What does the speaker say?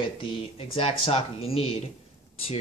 Get the exact socket you need to